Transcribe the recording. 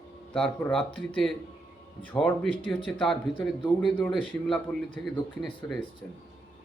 তারপর রাত্রিতে ঝড় বৃষ্টি হচ্ছে, তার ভিতরে দৌড়ে দৌড়ে সিমলাপল্লী থেকে দক্ষিণেশ্বরে এসছেন।